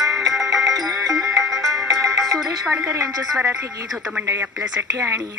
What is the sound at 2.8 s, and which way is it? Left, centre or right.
Speech, right.